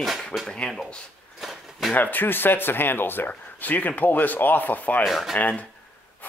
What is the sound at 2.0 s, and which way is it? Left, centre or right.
Speech, left.